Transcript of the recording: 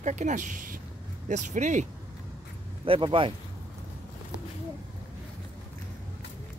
Aqui nas. It's free. Daí, papai.